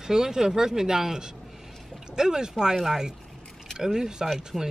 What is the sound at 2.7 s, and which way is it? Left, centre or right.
Speech, centre.